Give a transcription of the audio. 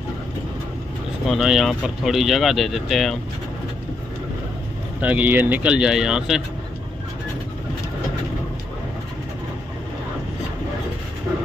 इसको ना यहाँ पर थोड़ी जगह दे देते हैं हम ताकि ये निकल जाए यहाँ से।